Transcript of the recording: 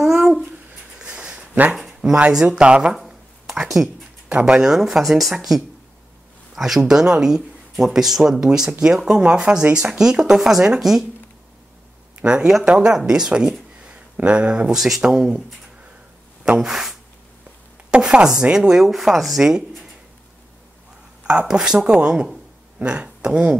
Né? Mas eu tava aqui, trabalhando, fazendo isso aqui, ajudando ali uma pessoa, duas, isso aqui é o que eu amava fazer, isso aqui que eu tô fazendo aqui, né? E até eu agradeço aí, né? Vocês estão fazendo eu fazer a profissão que eu amo, né? Então,